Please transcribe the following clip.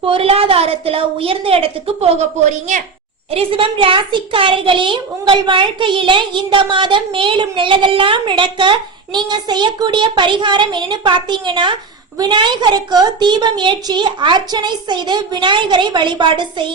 பொருளாதாரத்துல உயர்ந்த இடத்துக்கு போக போறீங்க. ரிஷபம் ராசிக்காரர்களே, உங்கள் வாழ்க்கையில இந்த மாதம் மேலும் நல்லதெல்லாம் நடக்க நீங்க செய்யக்கூடிய பரிகாரம் என்னன்னு பாத்தீங்கன்னா, விநாயகருக்கு தீபம் ஏற்றி அர்ச்சனை செய்து விநாயகரை வழிபாடு.